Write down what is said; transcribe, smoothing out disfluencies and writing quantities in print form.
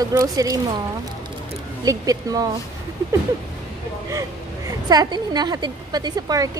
Grocery mo, ligpit mo. Sa atin, hinahatid pati sa parking.